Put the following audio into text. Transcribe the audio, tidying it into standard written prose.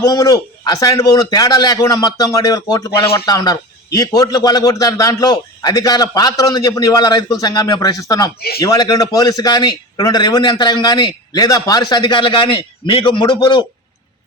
భూములు, అసైన్డ్ భూములు తేడా లేకుండా మొత్తం కూడా ఇవాళ కోర్టులు కొలగొడతా ఉన్నారు. ఈ కోర్టులు కొలగొట్టుతారు దాంట్లో అధికారుల పాత్ర ఉందని చెప్పి ఇవాళ రైతుల సంఘం మేము ప్రశ్నిస్తున్నాం. ఇవాళ ఇక్కడ పోలీసు కానీ, ఇక్కడ రెవెన్యూ యంత్రాంగం కానీ, లేదా ఫారెస్ట్ అధికారులు కానీ మీకు ముడుపులు